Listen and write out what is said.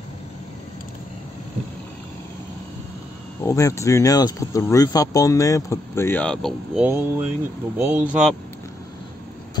All they have to do now is put the roof up on there, put the walls up,